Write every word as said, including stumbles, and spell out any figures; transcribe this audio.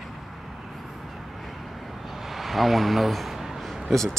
I wanna know. It's a